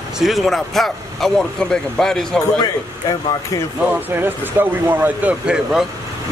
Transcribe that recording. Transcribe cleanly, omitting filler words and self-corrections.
See, this is when I pop, I want to come back and buy this hoe right here. That's my kinfolk. You know what I'm saying? That's the store we want right there, pay, bro.